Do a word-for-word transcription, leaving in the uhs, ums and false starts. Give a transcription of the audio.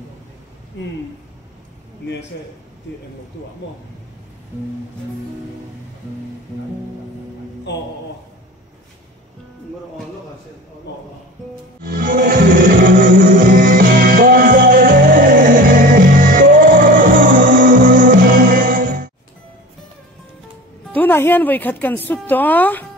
Ừ nè sẽ thì em lo tu à mò. Ờ ờ ờ. Tunah hian vawikhat kan sut tawh a.